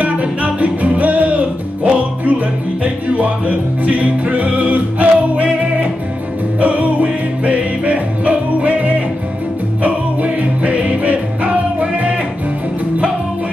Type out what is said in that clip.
Got nothing to lose. Won't you let me take you on a sea cruise? Away, away, baby, away, away, baby, away, away.